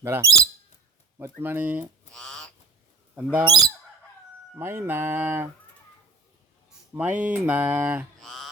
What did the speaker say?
ഇതാ മുത്തുമണി, എന്താ മൈന മൈന.